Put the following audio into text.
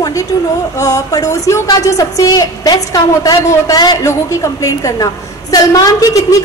Wanted to know, पड़ोसियों का जो सबसे बेस्ट काम होता है वो होता है लोगों की कंप्लेंट करना। सलमान की कितनी